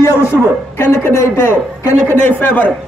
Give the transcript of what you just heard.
Yeewu suba, kenn ka day dee, kenn ka day feebar.